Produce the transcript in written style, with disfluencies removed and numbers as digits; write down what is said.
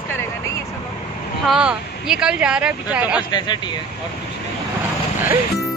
करेगा नहीं ये सब। हाँ, ये कल जा रहा है बेचारा। तो बस डेजर्ट ही है और कुछ नहीं।